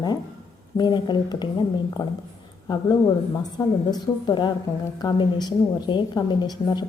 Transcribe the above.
மீனை கழுவி போட்டிங்கன்னா மீன் குழம்பு அவ்வளோ ஒரு மசால் வந்து சூப்பராக இருக்குங்க. காம்பினேஷன் ஒரே காம்பினேஷன் மாதிரி.